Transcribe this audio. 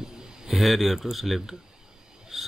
Here you have to select the.